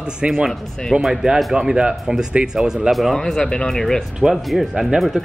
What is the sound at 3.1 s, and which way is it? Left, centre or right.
Speech, centre.